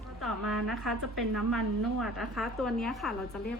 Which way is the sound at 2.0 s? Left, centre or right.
Centre.